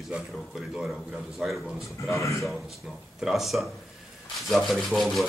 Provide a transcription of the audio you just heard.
Zapravo koridora u gradu Zagrebu, odnosno pravaca, odnosno trasa. Zapadni kolodvor.